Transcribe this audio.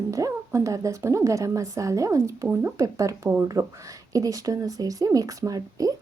ಅಂದರೆ ಒಂದು ಅರ್ಧ ಸ್ಪೂನು ಗರಂ ಮಸಾಲೆ, ಒಂದು spoon pepper powder, ಇದಿಷ್ಟನ್ನು ಸೇರಿಸಿ ಮಿಕ್ಸ್ ಮಾಡಿ.